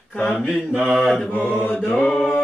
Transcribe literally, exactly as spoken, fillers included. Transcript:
Камінь над водою.